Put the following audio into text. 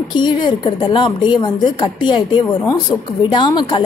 கீழே இருக்கிறதெல்லாம் அப்படியே வந்து கட்டி ஆகிட்டே வரும். ஸோ விடாமல்.